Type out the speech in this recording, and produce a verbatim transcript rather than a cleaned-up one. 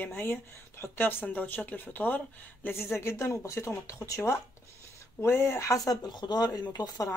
ما هي، تحطيها في سندوتشات للفطار، لذيذة جدا وبسيطة وما بتاخدش وقت، وحسب الخضار المتوفر.